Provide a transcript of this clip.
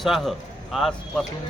उत्साह आजपासून.